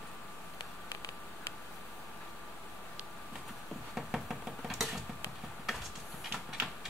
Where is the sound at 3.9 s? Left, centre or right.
Centre.